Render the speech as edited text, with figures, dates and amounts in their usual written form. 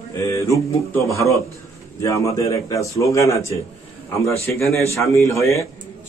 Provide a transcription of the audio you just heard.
রোগমুক্ত ভারত যে আমাদের একটা স্লোগান আছে, আমরা সেখানে সামিল হয়ে।